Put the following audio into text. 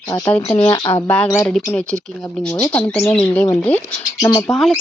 தனித்தனியாக பேக்லாம் ரெடி பண்ணி வச்சுருக்கீங்க அப்படிங்கும்போது தனித்தனியாக நீங்களே வந்து நம்ம பாலை.